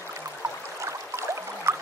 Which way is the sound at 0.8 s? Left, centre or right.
Right.